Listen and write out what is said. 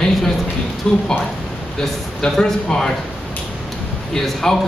In two parts. The first part is how